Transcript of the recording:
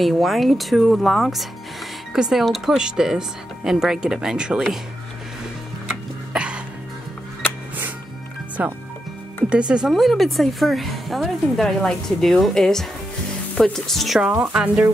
Why two locks? Because they'll push this and break it eventually. So this is a little bit safer. Another thing that I like to do is put straw under.